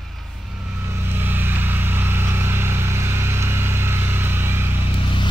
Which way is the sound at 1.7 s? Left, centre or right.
Right.